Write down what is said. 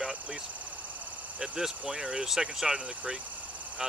At least at this point, or his second shot into the creek.